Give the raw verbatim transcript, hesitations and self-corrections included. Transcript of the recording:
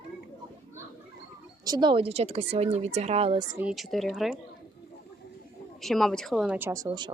Чудово дівчатка сьогодні відіграли свої чотири гри. Ще, мабуть, хвилина часу лишилася.